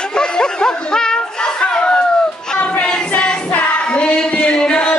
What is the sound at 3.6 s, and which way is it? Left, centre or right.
Music, left.